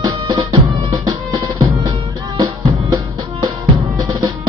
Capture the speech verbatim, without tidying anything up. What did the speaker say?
(no speech)